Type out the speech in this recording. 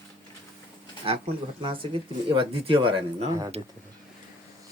এখন ঘটনা আছে কি, তুমি এবার দ্বিতীয়বার আনে না? হ্যাঁ, দ্বিতীয়বার।